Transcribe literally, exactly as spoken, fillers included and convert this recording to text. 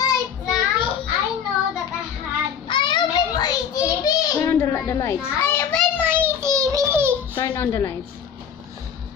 Now I know that I had I open my T V. Turn on the, the lights. I open my T V. Turn on the lights.